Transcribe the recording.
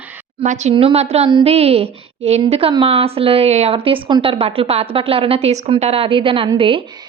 మా చిన్ను మాత్రం అంది, ఎందుకమ్మా అసలు ఎవరు తీసుకుంటారు బట్టలు, పాత బట్టలు ఎవరైనా తీసుకుంటారా అది ఇది అని అంది.